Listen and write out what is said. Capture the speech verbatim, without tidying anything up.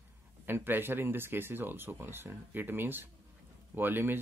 and pressure in this case is also constant. It means volume is